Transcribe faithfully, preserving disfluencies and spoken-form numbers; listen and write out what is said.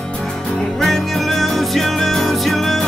When you lose, you lose, you lose.